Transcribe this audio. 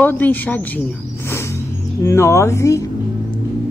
Todo inchadinho. 9.